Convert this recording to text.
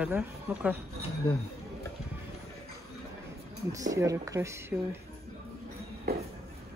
Да? Ну-ка. Да. Серый красивый.